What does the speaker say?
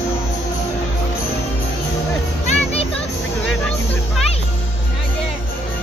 Man, they both fight. Not yet.